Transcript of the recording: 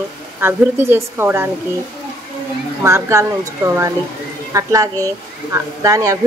అభివృద్ధి చేసుకోవడానికి మార్గాలను ఎంచుకోవాలి. అట్లాగే దాని.